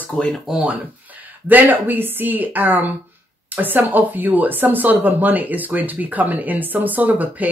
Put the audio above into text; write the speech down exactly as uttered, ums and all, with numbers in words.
Going on. Then we see um, some of you, some sort of a money is going to be coming in, some sort of a pay.